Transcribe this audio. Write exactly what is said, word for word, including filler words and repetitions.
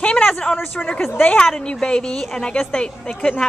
Came in as an owner surrender because they had a new baby, and I guess they, they couldn't have.